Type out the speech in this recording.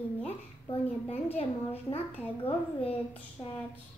Imię, bo nie będzie można tego wytrzeć.